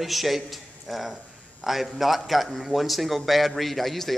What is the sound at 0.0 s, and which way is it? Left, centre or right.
A man's voice, centre.